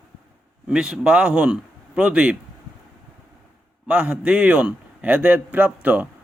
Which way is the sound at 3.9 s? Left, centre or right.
Centre.